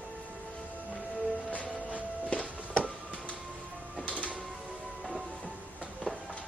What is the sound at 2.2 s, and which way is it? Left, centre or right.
Music, left.